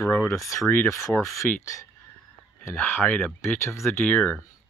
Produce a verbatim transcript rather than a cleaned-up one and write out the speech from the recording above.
Grow to three to four feet and hide a bit of the deer.